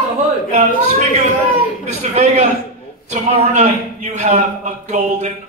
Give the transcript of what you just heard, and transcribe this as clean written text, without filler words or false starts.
Speaking of Mr. Vega, tomorrow night you have a golden